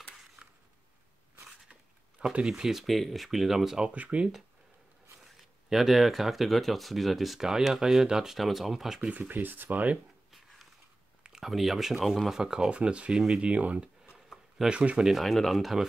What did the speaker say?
Habt ihr die PSP-Spiele damals auch gespielt? Ja, der Charakter gehört ja auch zu dieser Disgaea-Reihe. Da hatte ich damals auch ein paar Spiele für PS2. Aber die habe ich dann irgendwann mal verkaufen. Jetzt fehlen mir die und vielleicht hole ich mal den einen oder anderen Teil mal.